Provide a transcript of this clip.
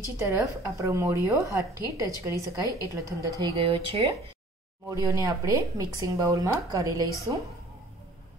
બીજી તરફ આપણો મોળિયો હાથથી ટચ કરી શકાય એટલો ઠંડો થઈ ગયો છે. મોળિયોને આપણે મિક્સિંગ બાઉલમાં કાઢી લઈશું.